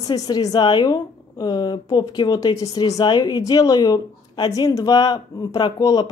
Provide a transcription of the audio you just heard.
Срезаю, попки вот эти срезаю и делаю 1-2 прокола.